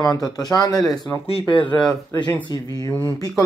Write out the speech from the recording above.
98 Channel e sono qui per recensirvi un piccolo